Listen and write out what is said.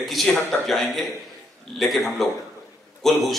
किसी हद तक जाएंगे, लेकिन हम लोग कुलभूषण।